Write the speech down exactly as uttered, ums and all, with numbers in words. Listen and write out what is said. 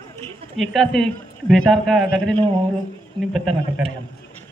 एका से बेटार का डगरे नो और निम पत्तर ना कर करें।